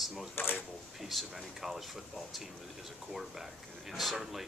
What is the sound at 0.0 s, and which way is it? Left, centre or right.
Speech, centre.